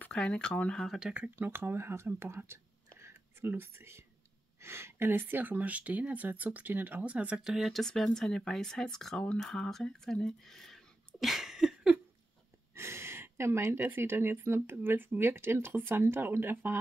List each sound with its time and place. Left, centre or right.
0.0 s speech: centre
0.8 s speech: centre
1.3 s speech: right
7.5 s speech: centre
12.7 s speech: right